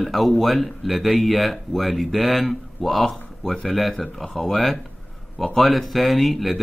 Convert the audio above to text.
الأول: لدي والدان وأخ وثلاثة أخوات. وقال الثاني: لدي.